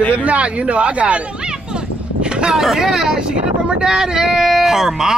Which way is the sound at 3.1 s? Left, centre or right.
Right.